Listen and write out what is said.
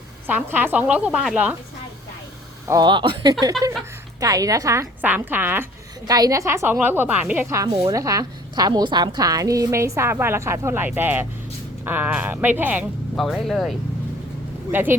สามขา200กว่าบาทเหรอ ไม่ใช่ไก่ อ๋อ ไก่นะคะสามขา ไก่นะคะ200กว่าบาทไม่ใช่ขาหมูนะคะ ขาหมูสามขานี่ไม่ทราบว่าราคาเท่าไหร่แต่ ไม่แพงบอกได้เลย แต่ที่